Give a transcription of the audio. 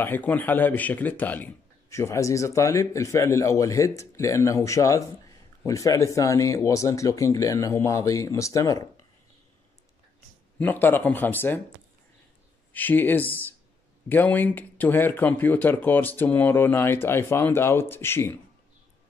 راح يكون حلها بالشكل التالي. شوف عزيزي الطالب، الفعل الأول hid لأنه شاذ، والفعل الثاني wasn't looking لأنه ماضي مستمر. نقطة رقم 5، She is going to her computer course tomorrow night. I found out she.